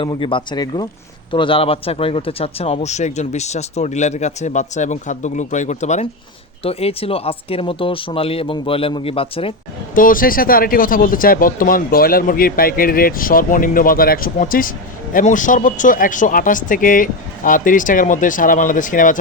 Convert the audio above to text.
মুরগির বাচ্চা রেটগুলো। তোরা যারা বাচ্চা ক্রয় করতে চাচ্ছেন অবশ্যই একজন বিশ্বস্ত ডিলারের কাছে বাচ্চা এবং খাদ্যগুলো ক্রয় করতে পারেন। তো এই ছিল আজকের মতো সোনালী এবং ব্রয়লার মুরগির বাচ্চা রেট। তো সেই সাথে আরেকটি কথা বলতে চাই, বর্তমান ব্রয়লার মুরগির পাইকারি রেট সর্বনিম্ন বাজার 125 এবং সর্বোচ্চ 128 থেকে 30 টাকার মধ্যে সারা বাংলাদেশ কেনা বেচা।